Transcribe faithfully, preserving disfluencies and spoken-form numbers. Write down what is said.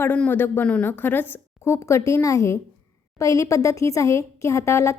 पाडून मोदक बनवणं खरंच खूप कठीण आहे. पहिली पद्धत हीच आहे की हाताला.